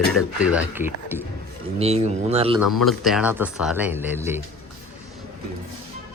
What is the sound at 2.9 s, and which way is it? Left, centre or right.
Speech, centre.